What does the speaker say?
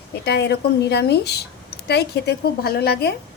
এটা এরকম নিরামিষটাই খেতে খুব ভালো লাগে।